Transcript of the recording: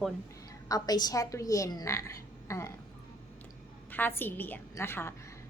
คนเอาไปแช่ตู้เย็นนะ ผ้าสี่เหลี่ยมนะคะ